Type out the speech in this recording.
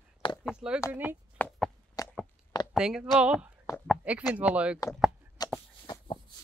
Is it leuk of niet? Ik denk it wol. Ik fyn it wol leuk.